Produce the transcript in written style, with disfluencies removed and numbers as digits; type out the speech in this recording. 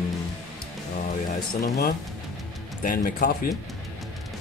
Wie heißt er nochmal? Dan McCarthy.